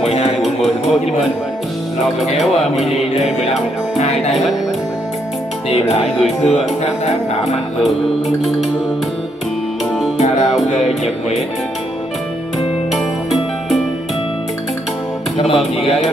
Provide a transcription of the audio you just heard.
12, quận 10, thành phố Hồ Chí Minh. Lo kéo mini D15 hai tay bích. Tìm lại người xưa, sáng tác Phạm Anh Cường. Karaoke Nhật Nguyễn. Cảm ơn chị gái.